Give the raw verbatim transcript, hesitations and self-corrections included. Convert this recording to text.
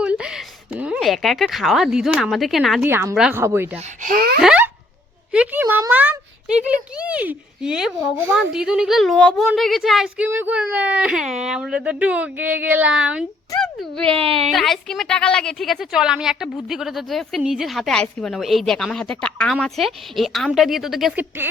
উম, একা একা খাওয়া দিদুন, আমাদেরকে না দিয়ে আমরা খাবো এটা। হ্যাঁ, এ কি মামা, এগুলো কি? এ ভগবান, দিদুন এগুলো লবণ রেখেছে আইসক্রিমে করে। হ্যাঁ, আমরা তো ঢুকে গেলাম। আইসক্রিমের টাকা লাগে, ঠিক আছে চল আমি একটা বুদ্ধি করে তোদের আজকে নিজের হাতে আইসক্রিম বানাবো। এই দেখ, আমার হাতে একটা আম আছে, এই আমটা দিয়ে তোদেরকে আজকে।